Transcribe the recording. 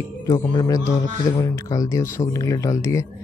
जो कंबल मैंने धो रखे थे वो निकाल दिए, सूखने के लिए डाल दिए।